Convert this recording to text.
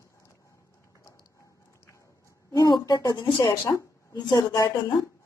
ഇനി മുട്ട ഇട്ടതിന് ശേഷം ഒന്ന് ചെറുതായിട്ടൊന്ന്